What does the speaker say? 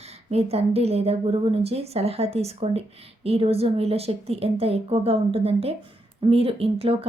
మీ తండ్రి లేదా గురువు నుంచి సలహా తీసుకోండి. ఈరోజు మీలో శక్తి ఎంత ఎక్కువగా ఉంటుందంటే మీరు ఇంట్లో.